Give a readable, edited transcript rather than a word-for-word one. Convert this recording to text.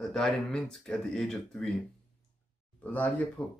Died in Minsk at the age of 3. Vladimir.